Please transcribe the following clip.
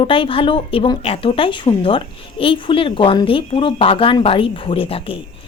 এতটাই ভালো এবং এতটাই সুন্দর, এই ফুলের গন্ধে পুরো বাগান বাড়ি ভরে থাকে।